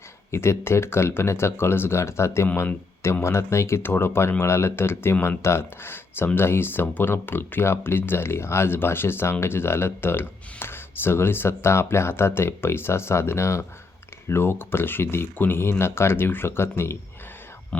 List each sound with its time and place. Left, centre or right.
0.3 s speech: left